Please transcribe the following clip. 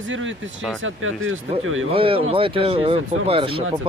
Керуєтесь 65 статтею. Вам Ви відома стаття маєте, 67, по-перше, 17.